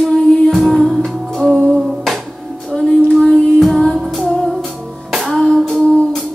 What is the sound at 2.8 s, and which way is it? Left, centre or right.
Child singing, centre.